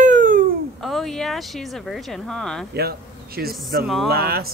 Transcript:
Oh yeah, she's a virgin, huh? Yep. She's the last.